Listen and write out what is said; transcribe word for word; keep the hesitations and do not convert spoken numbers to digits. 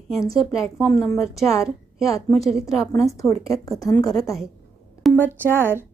यांचे platform number चार हे आत्मचरित्र आपणास थोडक्यात कथन करत आहे. नंबर चार.